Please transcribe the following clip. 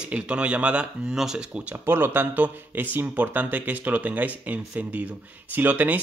El tono de llamada no se escucha. Por lo tanto, es importante que esto lo tengáis encendido. Si lo tenéis